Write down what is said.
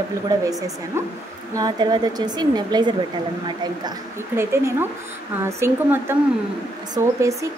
కూడా వేసేసాను. తర్వాత వచ్చేసి నెబులైజర్ పెట్టాలన్నమాట. ఇంకా ఇక్కడైతే నేను సింక్ మొత్తం సోప్ వేసి